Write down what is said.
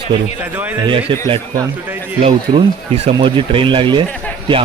करू. हे असे प्लॅटफॉर्मला उतरून ही समोर जी ट्रेन लागली आहे ती.